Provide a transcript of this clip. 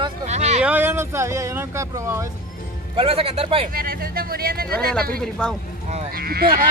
Ni yo no sabía, yo nunca he probado eso. ¿Cuál vas a cantar, Payo? Me resulta muriendo en la Pipiripao.